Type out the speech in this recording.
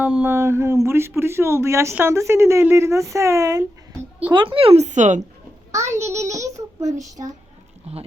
Allah'ım, buruş buruş oldu. Yaşlandı senin ellerin Asel. Korkmuyor musun? Aa, Lili'yi sokmamışlar. Aa,